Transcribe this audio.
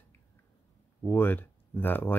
Wood, that